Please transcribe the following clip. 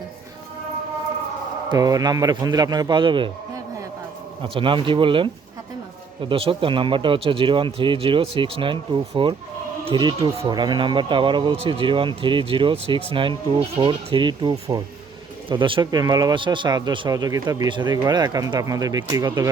তো নাম্বারে ফোন দিলে আপনাকে পাওয়া যাবে? হ্যাঁ ভাইয়া, পাওয়া যাবে। আচ্ছা, নাম কি বললেন? ফাতেমা। তো দর্শক, তার নাম্বারটা হচ্ছে 01306924324। আমি নাম্বারটা আবারও বলছি, 01306924324। তো দর্শক, প্রেম ভালোবাসা, সাহায্য সহযোগিতা, বিয়ে শাদী করা একান্ত আপনাদের ব্যক্তিগত।